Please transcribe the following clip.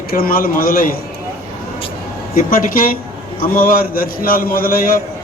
కార్యక్రమాలు మొదలయ్యాయి. ఇప్పటికే అమ్మవారి దర్శనాలు మొదలయ్యాయి.